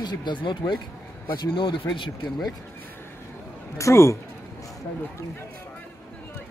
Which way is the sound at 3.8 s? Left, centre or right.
Left.